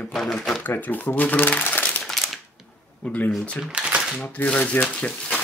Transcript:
Полет от Катюха выбрала. Удлинитель на 3 розетки.